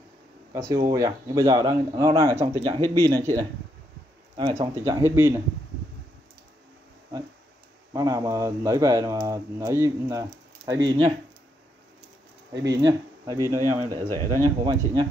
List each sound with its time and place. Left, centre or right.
0.5 s speech: centre
7.9 s speech: centre
12.6 s speech: centre